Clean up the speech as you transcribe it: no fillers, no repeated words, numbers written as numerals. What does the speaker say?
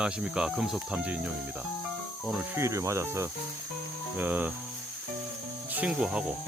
안녕하십니까. 금속탐지 인용입니다. 오늘 휴일을 맞아서 친구하고